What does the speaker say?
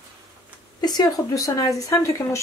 بسیار خوب دوستان عزیز، همونطور که.